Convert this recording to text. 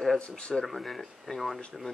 It had some sediment in it. Hang on just a minute.